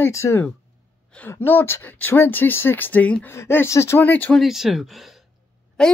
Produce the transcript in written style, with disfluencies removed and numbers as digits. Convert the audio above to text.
Not 2016, it's 2022.